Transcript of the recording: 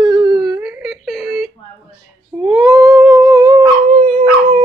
Woo!